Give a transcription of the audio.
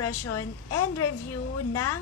Impression and review ng